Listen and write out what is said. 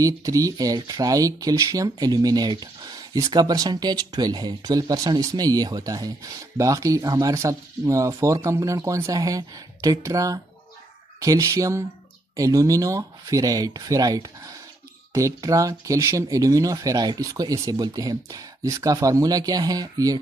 C3A tri calcium aluminate, इसका percentage 12 है, 12% इसमें ये होता है। बाकी हमारे साथ फोर कंपोनेंट कौन सा है? Tetra calcium alumino ferrite, tetra calcium alumino ferrite, इसको ऐसे बोलते हैं। इसका फार्मूला क्या है? ये।